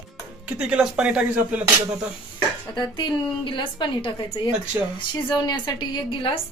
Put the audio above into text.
किती गिलास पाणी टाकायचं आपल्याला त्याच्यात आता? आता 3 गिलास पाणी टाकायचं. एक शिजवण्यासाठी एक गिलास.